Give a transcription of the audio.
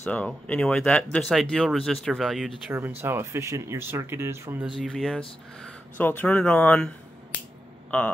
So anyway, this ideal resistor value determines how efficient your circuit is from the ZVS. So I'll turn it on.